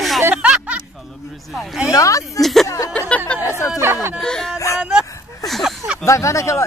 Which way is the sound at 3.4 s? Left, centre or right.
Left.